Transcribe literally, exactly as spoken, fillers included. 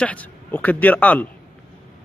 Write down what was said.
تحت وكدير ال.